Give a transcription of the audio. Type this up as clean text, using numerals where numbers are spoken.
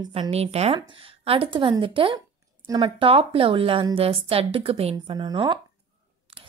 பண்ணிட்டேன். அடுத்து வந்துட்டு நம்ம டாப்பில் உள்ள அந்த ஸ்டட்டுக்கு பெயிண்ட் பண்ணணும்.